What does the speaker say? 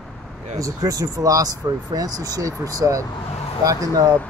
Yes. He's a Christian philosopher, and Francis Schaeffer said back in the